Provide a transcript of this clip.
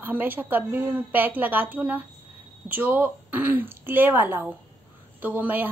हमेशा कभी भी मैं पैक लगाती हूँ ना जो क्ले वाला हो तो वो मैं यहाँ।